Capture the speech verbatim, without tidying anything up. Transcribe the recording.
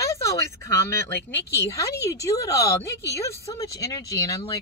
Guys always comment like, Nikki, how do you do it all? Nikki, you have so much energy. And I'm like,